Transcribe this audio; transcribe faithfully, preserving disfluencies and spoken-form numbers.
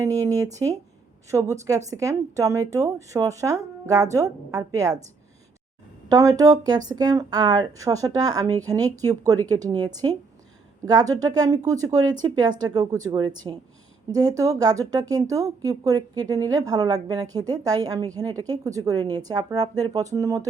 নিয়ে নিয়েছি সবুজ ক্যাপসিকাম, টমেটো, শসা, গাজর আর পেঁয়াজ। টমেটো, ক্যাপসিকাম আর শসাটা আমি এখানে কিউব করে কেটে নিয়েছি। গাজরটাকে আমি কুচি করেছি, পেঁয়াজটাকেও কুচি করেছি। যেহেতু গাজরটা কিন্তু কিউব করে কেটে নিলে ভালো লাগবে না খেতে, তাই আমি এখানে এটাকে কুচি করে নিয়েছি। আপনারা আপনাদের পছন্দ মতো।